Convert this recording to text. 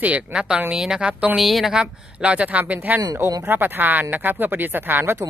เษกณตอนนี้นะครับ ตรงนี้นะครับเราจะทำเป็นแท่นองค์พระประธานนะครับ เพื่อประดิษฐานวัตถุ